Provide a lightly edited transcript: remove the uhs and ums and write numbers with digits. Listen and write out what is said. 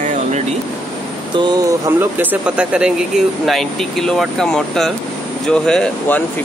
है ऑलरेडी। तो हम लोग कैसे पता करेंगे कि 90 किलोवाट का मोटर जो है 150।